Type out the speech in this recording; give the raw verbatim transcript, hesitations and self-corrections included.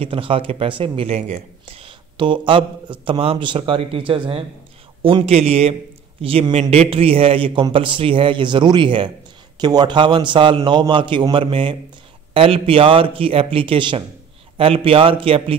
तनख्वाह के पैसे मिलेंगे। तो अब तमाम जो सरकारी टीचर्स हैं, उनके लिए ये मैंडेटरी है, ये कंपलसरी है, ये ज़रूरी है कि वो अठावन साल नौ माह की उम्र में L P R की application L P R की।